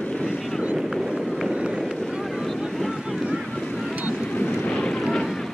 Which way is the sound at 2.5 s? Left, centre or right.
Centre.